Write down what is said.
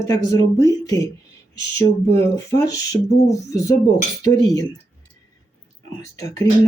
Так зробити, щоб фарш був з обох сторін. Ось так.